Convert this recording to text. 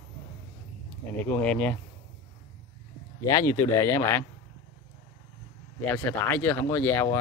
Này của em nha. Giá như tiêu đề nha các bạn. Giao xe tải chứ không có giao.